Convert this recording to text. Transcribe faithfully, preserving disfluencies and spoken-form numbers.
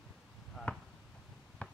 Uh,